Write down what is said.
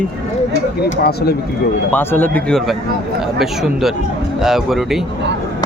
বিক্রি 5 হলে বিক্রি করবো। 5 হলে বিক্রি করবেন। বেশ সুন্দর গরুটি।